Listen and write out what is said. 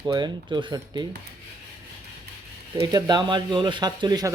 .64। তো এটার দাম আসবে হলো 47,000।